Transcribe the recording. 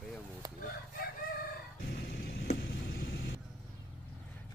Peb yuav mus tim.